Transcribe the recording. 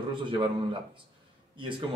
Rusos llevaron un lápiz. Y es como,